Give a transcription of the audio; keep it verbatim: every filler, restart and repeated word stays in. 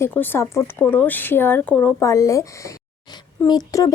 থেকো, সাপোর্ট করো, শেয়ার করো পারলে। মিত্র।